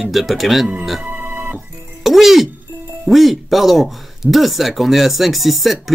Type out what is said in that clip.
De Pokémon. Oui! Oui, pardon. Deux sacs, on est à 5, 6, 7 plus.